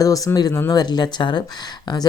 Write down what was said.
ദിവസം ഇരുന്നെന്ന് വരില്ല അച്ചാർ.